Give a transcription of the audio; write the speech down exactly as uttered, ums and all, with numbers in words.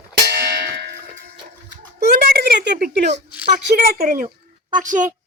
പൂന്തോട്ടത്തിലെത്തിയ പിക്കിലു പക്ഷികളെ തിരഞ്ഞു. പക്ഷേ.